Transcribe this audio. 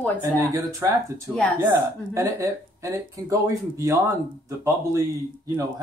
And they get attracted to it. Yes. Yeah. Mm-hmm. And it can go even beyond the bubbly, you know,